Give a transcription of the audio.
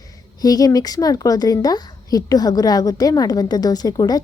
ಹೀಗೆ ಮಿಕ್ಸ್ ಮಾಡ್ಕೊಳ್ಳೋದ್ರಿಂದ ಹಿಟ್ಟು ಹಗುರ ಆಗುತ್ತೆ, ಮಾಡುವಂಥ ದೋಸೆ ಕೂಡ.